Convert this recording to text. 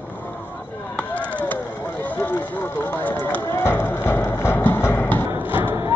これ渋いショートうまいな。